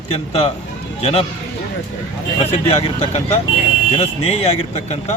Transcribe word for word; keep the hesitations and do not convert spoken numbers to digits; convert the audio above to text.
ಅತ್ಯಂತ ಜನ ಪ್ರಸಿದ್ಧಿಯಾಗಿರ್ತಕ್ಕಂಥ, ಜನಸ್ನೇಹಿಯಾಗಿರ್ತಕ್ಕಂಥ.